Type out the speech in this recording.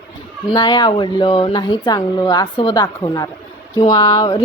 नाही आवडलं, नाही चांगलं असं दाखवणार किंवा.